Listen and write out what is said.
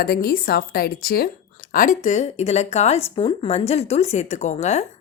வதங்கி சாஃப்ட் ஆயிடுச்சு. அடுத்து இதில் 1/4 ஸ்பூன் மஞ்சள் தூள் சேர்த்துக்கோங்க.